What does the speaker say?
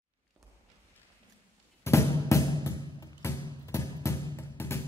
(no speech)